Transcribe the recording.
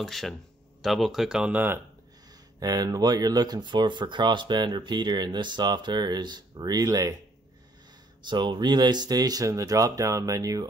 Function. Double click on that. And what you're looking for for crossband repeater in this software is relay. So relay station, the drop down menu.